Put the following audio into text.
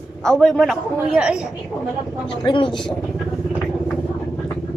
Away man ako kuya eh. Spring.